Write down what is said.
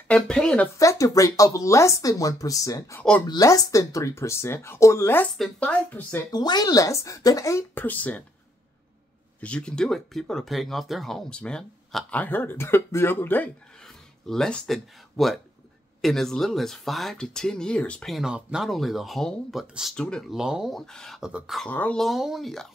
And pay an effective rate of less than 1% or less than 3% or less than 5%, way less than 8%. Because you can do it. People are paying off their homes, man. I heard it the other day. Less than what? In as little as 5 to 10 years, paying off not only the home, but the student loan, the car loan.